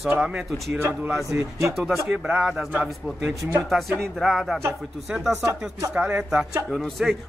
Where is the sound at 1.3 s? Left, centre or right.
Right.